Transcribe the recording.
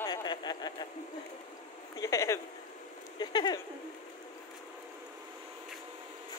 Jem! Jem!